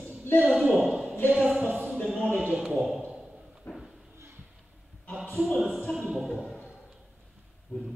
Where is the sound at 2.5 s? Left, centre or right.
Centre.